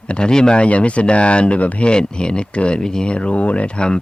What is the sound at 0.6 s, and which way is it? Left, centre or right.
Speech, left.